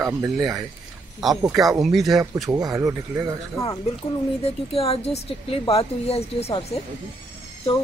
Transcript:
आप मिलने आए, आपको क्या उम्मीद है, अब कुछ होगा, हल निकलेगा इसका? हाँ बिल्कुल उम्मीद है, क्योंकि आज जो स्ट्रिक्टली बात हुई है एसडीओ साहब से, तो।